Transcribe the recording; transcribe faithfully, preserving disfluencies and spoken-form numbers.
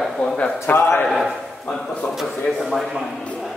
โขนแบบ ใช่ มันผสมผสานสมัยใหม่